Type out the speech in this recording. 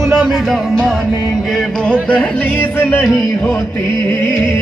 न मिला मानेंगे वो दहलीज नहीं होती।